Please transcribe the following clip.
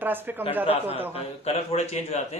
Contrast पे कम ज्यादा होता होगा, कलर थोड़े चेंज हो जाते हैं।